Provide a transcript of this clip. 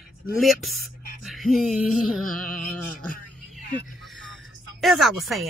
Lips. As I was saying,